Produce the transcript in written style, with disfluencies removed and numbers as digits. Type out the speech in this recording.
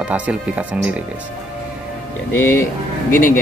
Hasil pikat sendiri guys. Jadi gini.